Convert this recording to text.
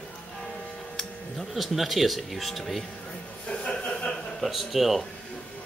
Not as nutty as it used to be, but still.